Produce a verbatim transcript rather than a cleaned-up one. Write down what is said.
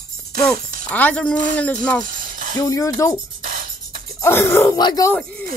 Bro, eyes are moving in his mouth. Yo, yo, no. Oh my god.